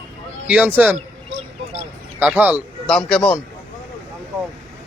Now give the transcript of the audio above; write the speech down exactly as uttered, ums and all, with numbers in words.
কি আনছেন? কাঁঠাল। দাম কেমন?